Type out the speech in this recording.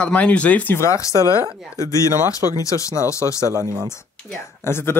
Gaat mij nu 17 vragen stellen die je normaal gesproken niet zo snel zou stellen aan iemand. Ja. En zitten